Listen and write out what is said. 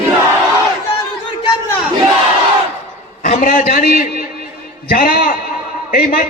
আমরা জানি যারা এই।